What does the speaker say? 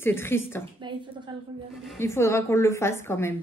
C'est triste. Bah, il faudra le regarder. Il faudra qu'on le fasse quand même.